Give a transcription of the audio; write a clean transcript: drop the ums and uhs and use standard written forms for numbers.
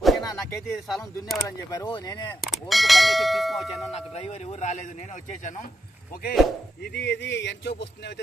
ఓకేనా, నాకైతే స్థలం దున్నేవాళ్ళని చెప్పారు. నేనే ఓన్గా బండి అయితే తీసుకొని వచ్చాను. నాకు డ్రైవర్ ఎవరు రాలేదు, నేనే వచ్చేసాను. ఓకే, ఇది ఎంచోపు వస్తుంది అయితే.